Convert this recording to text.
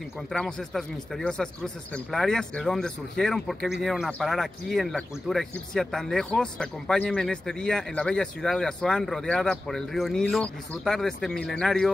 Encontramos estas misteriosas cruces templarias, de dónde surgieron, por qué vinieron a parar aquí en la cultura egipcia tan lejos. Acompáñenme en este día en la bella ciudad de Asuán, rodeada por el río Nilo, disfrutar de este milenario